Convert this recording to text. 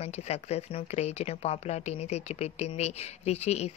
మంచి సక్సెస్ను, క్రేజ్ను, పాపులారిటీని తెచ్చిపెట్టింది. రిషి ఈ.